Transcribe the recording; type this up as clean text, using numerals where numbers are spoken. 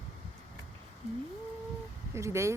우리 내일.